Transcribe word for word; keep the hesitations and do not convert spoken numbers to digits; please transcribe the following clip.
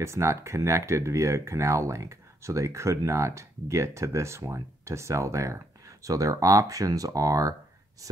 It's not connected via canal link, so they could not get to this one to sell there. So their options are